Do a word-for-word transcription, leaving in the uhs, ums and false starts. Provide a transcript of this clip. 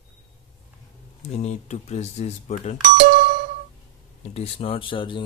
We need to press this button. It is not charging.